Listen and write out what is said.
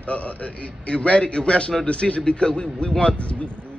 Erratic, irrational decision because we want this.